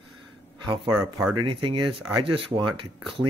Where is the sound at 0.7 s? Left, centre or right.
Centre.